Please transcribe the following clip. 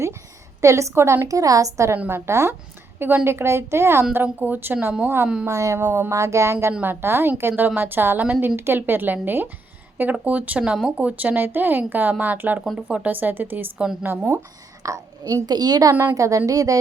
తెలుసుకోవడానికి రాస్తారనమాట. ఇగోండి ఇక్కడైతే అందరం కూర్చున్నాము. అమ్మాయి మా గ్యాంగ్ అనమాట. ఇంకా ఇందులో మా చాలామంది ఇంటికి వెళ్ళిపోయారులేండి. ఇక్కడ కూర్చున్నాము. కూర్చొని అయితే ఇంకా మాట్లాడుకుంటూ ఫొటోస్ అయితే తీసుకుంటున్నాము. ఇంకా ఈడ అన్నాను కదండి, ఇదైతే.